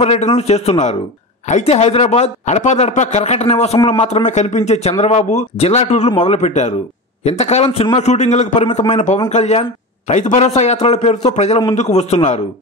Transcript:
పర్యటనలు చేస్తున్నారు. అయితే హైదరాబాద్ అడపాదడపా కరకట్ట నివాసంలో మాత్రమే కనిపించే చంద్రబాబు జిల్లా టూర్లు మొదలుపెట్టారు. ఇంతకాలం సినిమా షూటింగులకు పరిమితమైన పవన్ కళ్యాణ్ రైతు భరోసా యాత్రల పేరుతో ప్రజల ముందుకు వస్తున్నారు.